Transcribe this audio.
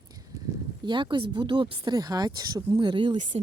Якось буду обстригати, щоб мирилися.